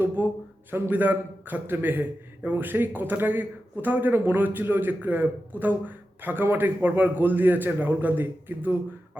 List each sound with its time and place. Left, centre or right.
0.2 s a man's voice: right